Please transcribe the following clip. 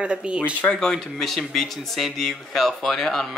The beach. We tried going to Mission Beach in San Diego, California on